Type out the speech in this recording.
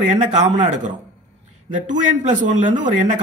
என்ன காமனாக எடுக்கிறோம். இந்த 2n plus 1லேருந்து ஒரு என்ன.